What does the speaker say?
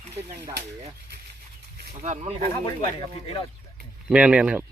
มันเป็นยังไงอะ ว่าซั่นมันบ่ฮู้ แม่นๆครับ